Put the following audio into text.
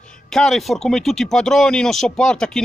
Carrefour, come tutti i padroni, non sopporta chi